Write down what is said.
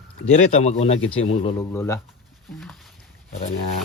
Dire ta mag-una gid sa imong lolo ug lola. Para nga.